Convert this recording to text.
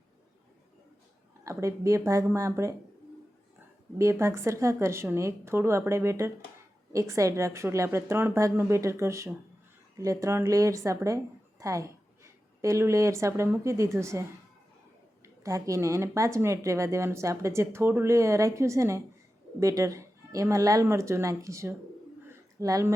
આપણે બે ભાગમાં આપણે બે ભાગ સરખા કરશું ને એક થોડું આપણે બેટર એક સાઈડ રાખશું, એટલે આપણે ત્રણ ભાગનું બેટર કરશું, એટલે ત્રણ લેયર્સ આપણે થાય. પહેલું લેયર્સ આપણે મૂકી દીધું છે ઢાંકીને, એને 5 મિનિટ રહેવા દેવાનું છે. આપણે જે થોડું રાખ્યું છે ને બેટર, એમાં લાલ મરચું નાખીશું. લાલ.